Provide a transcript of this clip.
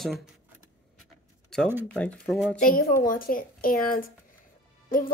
Tell them thank you for watching. Thank you for watching, and leave.